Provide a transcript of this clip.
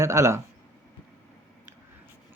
आला.